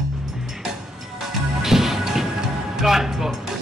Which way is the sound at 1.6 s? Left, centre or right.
Centre.